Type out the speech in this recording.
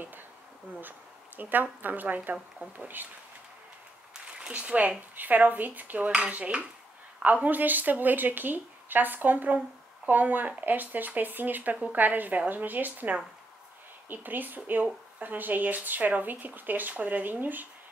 O musgo. Então, vamos lá então compor isto. Isto é esferovite que eu arranjei. Alguns destes tabuleiros aqui já se compram com estas pecinhas para colocar as velas, mas este não. E por isso eu arranjei este esferovite e cortei estes quadradinhos.